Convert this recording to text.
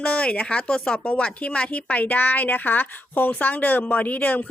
เลยนะคะ ตรวจสอบประวัติที่มาที่ไปได้นะคะ โครงสร้างเดิม body เดิม